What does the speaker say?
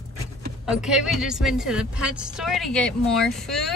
Okay, we just went to the pet store to get more food.